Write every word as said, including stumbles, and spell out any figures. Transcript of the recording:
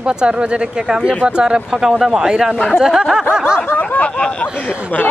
बच्चा रोजेर के काम, यो बच्चा फकाउँदा म हैरान हुन्छ।